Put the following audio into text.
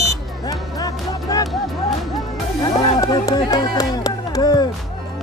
Save, save, save, save.